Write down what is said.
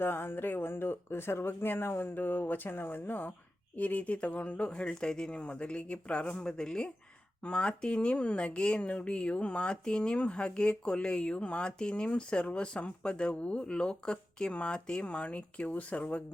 ಅಂದರೆ ಒಂದು ಸರ್ವಜ್ಞನ ಒಂದು ವಚನವನ್ನು ಈ ರೀತಿ ತಗೊಂಡು ಹೇಳ್ತಾ ಇದ್ದೀನಿ. ಮೊದಲಿಗೆ ಪ್ರಾರಂಭದಲ್ಲಿ, ಮಾತಿನಿಂ ನಗೆ ನುಡಿಯು, ಮಾತಿನಿಂ ಹಗೆ ಕೊಲೆಯು, ಮಾತಿನಿಂ ಸರ್ವ ಸಂಪದವು, ಲೋಕಕ್ಕೆ ಮಾತೆ ಮಾಣಿಕ್ಯವು ಸರ್ವಜ್ಞ.